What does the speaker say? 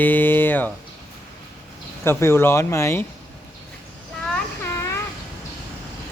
ล กาฟิลร้อนไหม ร้อนฮะ